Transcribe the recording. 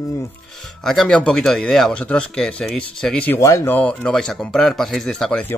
Ha cambiado un poquito de idea. Vosotros que seguís igual, no vais a comprar, pasáis de esta colección.